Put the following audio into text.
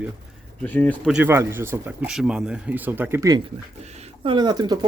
Że się nie spodziewali, że są tak utrzymane i są takie piękne. No ale na tym to.